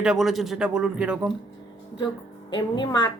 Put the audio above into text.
যেটা বলেছেন সেটা বলুন কিরকম। এমনি।